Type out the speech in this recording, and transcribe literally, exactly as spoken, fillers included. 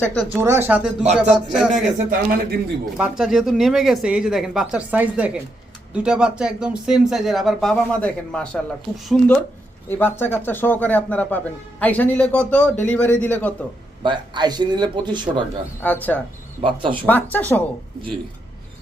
একটা জোড়া, সাথে দুইটা বাচ্চা বাচ্চা নেমে আছে। গেছে, তার মানে ডিম দিব। বাচ্চা যেহেতু নেমে গেছে, এই যে দেখেন বাচ্চার সাইজ দেখেন, দুইটা বাচ্চা একদম সেম সাইজের। আবার বাবা মা দেখেন মাশাআল্লাহ খুব সুন্দর। এই বাচ্চা কাচ্চা সহকারে আপনারা পাবেন। আইসা নিলে কত, ডেলিভারি দিলে কত? ভাই আইসে নিলে পঁচিশশো টাকা। আচ্ছা, বাচ্চা সহ। বাচ্চা সহ। জি।